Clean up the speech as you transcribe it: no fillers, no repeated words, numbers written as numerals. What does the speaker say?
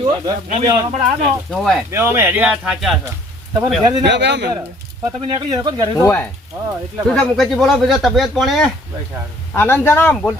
ના, બેહો. હોવે. બે અમે હેડી આ થાચા છે. તમારે ઘેર જઈને બે, પણ તમે નીકળી જશો કોણ ઘેર? હોવે. હા, એટલે શું છે મુકેશજી, બોલો બીજો તબિયત પાણી? બસ સારું. આનંદ છે ને આમ? બોલ.